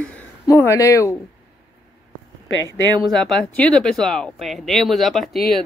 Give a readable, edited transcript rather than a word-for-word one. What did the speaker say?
Morreu. Perdemos a partida, pessoal. Perdemos a partida.